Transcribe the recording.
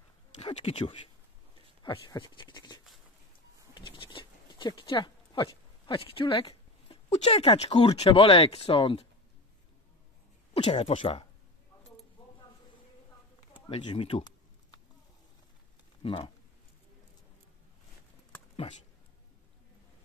Chodź, Kiciuś. Chodź, chodź, kicia, kicia, kicia. Kicia, kicia, kicia. Chodź, chodź, Kiciulek. Uciekać, kurczę, Bolek, stąd. Uciekaj, poszła. Będziesz mi tu. No. Masz.